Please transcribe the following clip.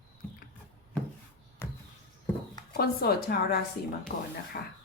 คนโสดชาวราศีมังกรนะคะ